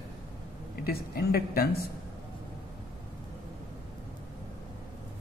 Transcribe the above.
It is inductance.